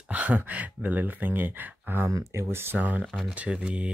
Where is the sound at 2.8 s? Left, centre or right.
Centre.